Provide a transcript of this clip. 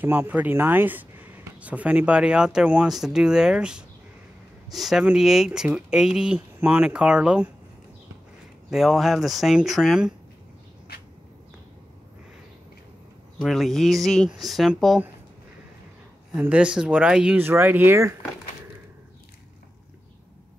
Came out pretty nice. So if anybody out there wants to do theirs, 78 to 80 Monte Carlo. They all have the same trim. Really easy, simple. And this is what I use right here.